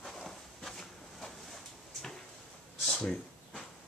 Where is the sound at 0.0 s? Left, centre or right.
Centre.